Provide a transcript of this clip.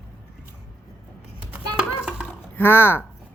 હા.